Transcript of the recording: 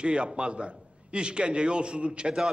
Şey yapmazlar. İşkence, yolsuzluk, çete.